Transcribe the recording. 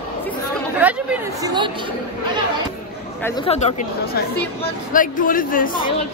Imagine being in Sea Lunch. Guys, look how dark it is outside. Like, what is this?